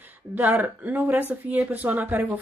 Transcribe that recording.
Dar nu vrea să fie persoana care vă